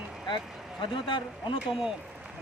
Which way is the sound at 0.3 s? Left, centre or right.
Left.